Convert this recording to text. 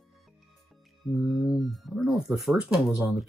I don't know if the first one was on the